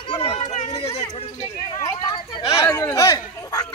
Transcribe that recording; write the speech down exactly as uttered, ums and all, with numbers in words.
এই।